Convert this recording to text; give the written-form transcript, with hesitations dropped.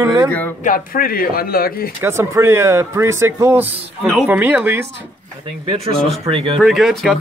Got pretty unlucky. Got some pretty sick pulls. For me at least. I think Beatrice was pretty good. Pretty good. Got